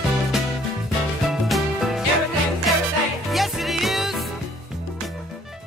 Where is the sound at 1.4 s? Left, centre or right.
Centre.